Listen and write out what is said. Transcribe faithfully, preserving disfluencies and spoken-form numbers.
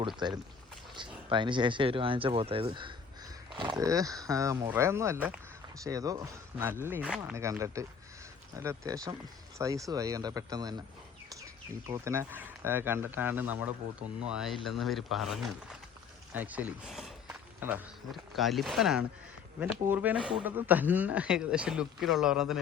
കൊടുത്തായിരുന്നു. അപ്പം അതിന് ശേഷം ഇവർ വാങ്ങിച്ച പോത്തായത്. ഇത് ആ, മുറയൊന്നുമല്ല, പക്ഷേ ഏതോ നല്ല ഇനമാണ് കണ്ടിട്ട്. നല്ല അത്യാവശ്യം സൈസുമായി കണ്ട പെട്ടെന്ന് തന്നെ. ഈ പോത്തിനെ ആ, കണ്ടിട്ടാണ് നമ്മുടെ പോത്തൊന്നും ആയില്ലെന്ന് ഇവർ പറഞ്ഞത്. ആക്ച്വലി കണ്ടോ, ഇതൊരു കലിപ്പനാണ്. ഇവന്റെ പൂർവേനെ കൂട്ടത്തിൽ തന്നെ ഏകദേശം ലുക്കിലുള്ള ഒരെണ്ണത്തിന്.